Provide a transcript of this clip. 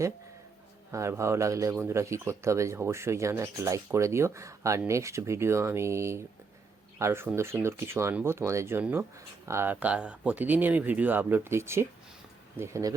আর ভালো লাগলে বন্ধুরা কী করতে হবে অবশ্যই জানো, একটা লাইক করে দিও। আর নেক্সট ভিডিও আমি আরও সুন্দর সুন্দর কিছু আনবো তোমাদের জন্য। আর প্রতিদিনই আমি ভিডিও আপলোড দিচ্ছি, দেখে নেবে।